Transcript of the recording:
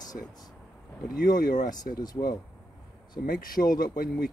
Assets, but you're your asset as well. So make sure that when we